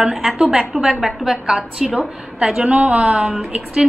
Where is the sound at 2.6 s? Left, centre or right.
Right.